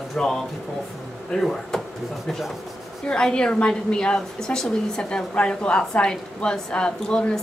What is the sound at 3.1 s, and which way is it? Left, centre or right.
A woman's voice, centre.